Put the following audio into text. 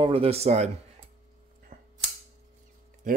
Over to this side.